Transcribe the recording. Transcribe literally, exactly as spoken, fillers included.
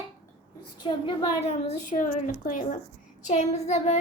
Çöplü bardağımızı şöyle koyalım. Çayımızı da böyle.